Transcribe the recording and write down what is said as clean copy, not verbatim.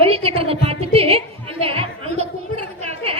கோயில் கட்டுறதை பார்த்துட்டு அங்க கும்பிடுறதுக்காக.